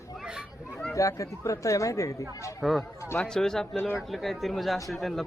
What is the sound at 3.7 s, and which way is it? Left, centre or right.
Speech, left.